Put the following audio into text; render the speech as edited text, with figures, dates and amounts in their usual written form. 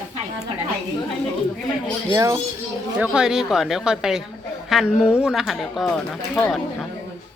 เดี๋ยวค่อยนี่ก่อน เดี๋ยวค่อยไปหั่นหมูนะคะ เดี๋ยวก็เนาะทอดเนาะ